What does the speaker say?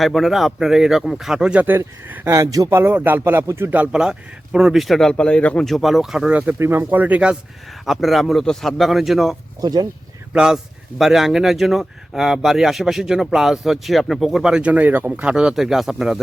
ভাই বোনেরা, আপনারা এরকম খাটো জাতের ঝোপালো ডালপালা, প্রচুর ডালপালা, 15-20টা ডালপালা, এরকম ঝোপালো খাটো জাতের প্রিমিয়াম কোয়ালিটি গাছ আপনারা মূলত ছাদ বাগানের জন্য খোঁজেন, প্লাস বাড়ির আঙ্গিনার জন্য, বাড়ির আশেপাশের জন্য, প্লাস হচ্ছে আপনার পুকুর পাড়ের জন্য এরকম খাটো জাতের গাছ আপনারা।